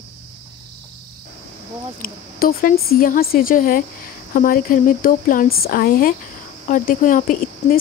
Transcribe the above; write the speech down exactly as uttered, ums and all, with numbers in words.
बहुत सुंदर। तो फ्रेंड्स यहाँ से जो है हमारे घर में दो प्लांट्स आए हैं और देखो यहाँ पे इतने।